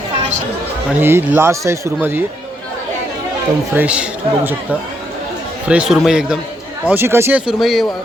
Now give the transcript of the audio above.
आणि ही last size सुरमई, एकदम fresh, तुम्ही बघू शकता, फ्रेश सुरमई एकदम. मावशी, कशी आहे सुरमई?